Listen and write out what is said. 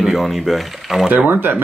On eBay. There weren't that